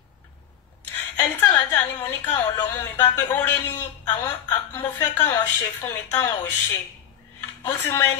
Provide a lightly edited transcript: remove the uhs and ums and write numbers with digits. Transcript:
Ẹni tàlájà ni mo ní káwọn lọ mú mi bá pé oore ní àwọn mo fẹ́ káwọn ṣe fún mi táwọn ò ṣe. Mo ti mọ ẹni.